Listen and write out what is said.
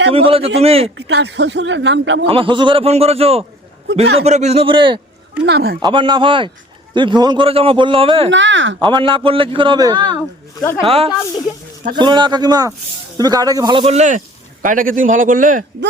তুমি বলেছো, তুমি তার শ্বশুরের নামটা বল। আমার শ্বশুর ঘরে ফোন করেছো বিষ্ণুপুরে, বিষ্ণুপুরে। না ভাই। আবার না ভাই, তুমি ফোন করেছো, আমার বললে হবে? না। আমার না করলে কি করে হবে? হ্যাঁ? শোনো না কাকিমা, তুমি কাজটা কি ভালো করলে? কাজটা কি তুমি ভালো করলে?